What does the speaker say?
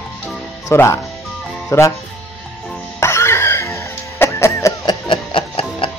そら、そら。